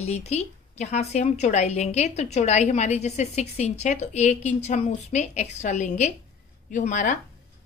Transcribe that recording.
ली थी, यहाँ से हम चौड़ाई लेंगे। तो चौड़ाई हमारी जैसे 6 इंच है तो 1 इंच हम उसमें एक्स्ट्रा लेंगे, जो हमारा।